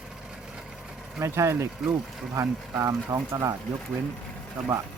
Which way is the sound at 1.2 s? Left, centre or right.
Right.